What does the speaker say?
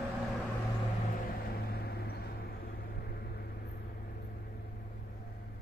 (no speech)